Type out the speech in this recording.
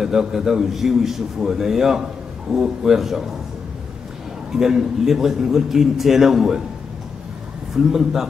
كذا وكذا، ويجيو يشوفوا هنايا ويرجعوا. إذا اللي بغيت نقول كاين تنوع في المنطقة.